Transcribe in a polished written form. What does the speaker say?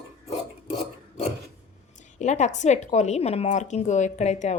ఇలా టక్స్ పెట్టుకోవాలి మనం మార్కింగ్ ఎక్కడైతే.